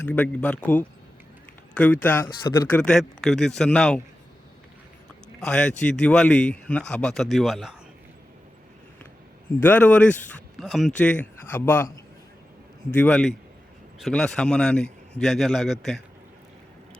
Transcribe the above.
बारकू कविता सादर करत आहेत. कवितेचं नाव आयाची दिवाळी न आबाचा दिवाला. दरवर्षी आमचे आबा दिवाळी सगळा सामानाने ज्या ज्या लागत त्या.